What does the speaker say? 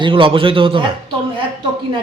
জিনিসগুলো অপচয় তো হতো না। এত এত কিনা।